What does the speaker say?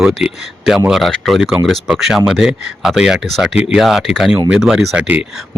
होती. त्यामुळं राष्ट्रवादी काँग्रेस पक्षामध्ये आता या ठिकाणी उमेदवारीसाठी.